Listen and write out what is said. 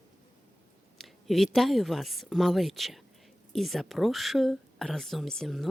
Вітаю вас, малеча, і запрошую разом зі мною.